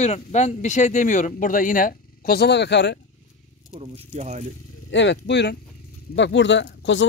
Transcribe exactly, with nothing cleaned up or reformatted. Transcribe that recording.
Buyurun, ben bir şey demiyorum. Burada yine kozalak akarı. Kurumuş bir hali. Evet, buyurun. Bak burada kozalak.